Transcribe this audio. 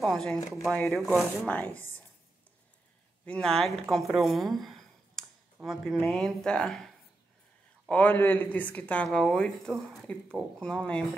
Bom, gente, o banheiro eu gosto demais. Vinagre, comprou uma pimenta. Óleo, ele disse que tava 8 e pouco, não lembro.